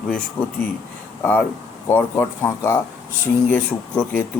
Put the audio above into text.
বৃহস্পতি, আর কর্কট ফাঁকা, সিংহে শুক্র কেতু।